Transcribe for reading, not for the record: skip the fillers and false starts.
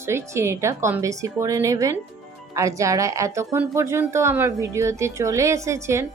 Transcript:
চিনিটা কম বেশি করে নেবেন। আর যারা এতক্ষণ পর্যন্ত আমার ভিডিওতে চলে এসেছেন,